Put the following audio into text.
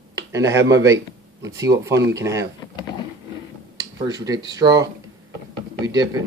And I have my vape. Let's see what fun we can have. First we take the straw, we dip it.